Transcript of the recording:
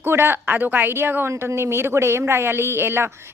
కూడా అదొక ఐడియాగా ఉంటుంది. మీరు కూడా ఏం రాయాలి, ఎలా.